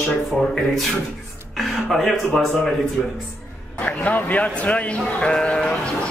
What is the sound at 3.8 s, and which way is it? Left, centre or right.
Speech, centre.